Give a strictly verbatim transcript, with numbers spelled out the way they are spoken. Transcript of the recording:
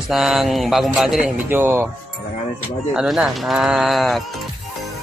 Ng bagong battery, medyo Alanganin sa budget. Ano na, na.